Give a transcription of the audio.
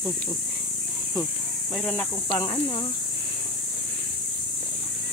Mayroon akong pang ano.